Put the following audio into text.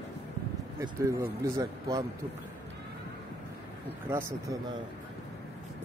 Ето и в близък план тук украсата на